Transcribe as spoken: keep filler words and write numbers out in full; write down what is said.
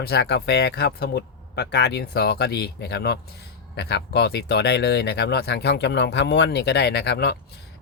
ำชากาแฟครับสมุดปากกาดินสอก็ดีนะครับเนาะ นะครับก็ติดต่อได้เลยนะครับเนาะทางช่องจำนองพาม้วนนี่ก็ได้นะครับเนาะ